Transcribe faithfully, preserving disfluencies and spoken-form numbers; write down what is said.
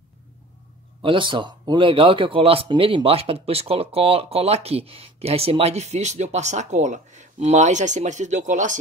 Olha só, o legal é que eu colasse primeiro embaixo para depois colar, colar aqui, que vai ser mais difícil de eu passar a cola. Mas vai ser mais difícil de eu colar assim.